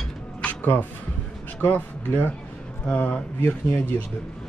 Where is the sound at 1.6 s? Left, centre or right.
Left.